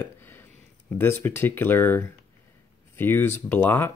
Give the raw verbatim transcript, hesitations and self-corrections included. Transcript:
This particular fuse block.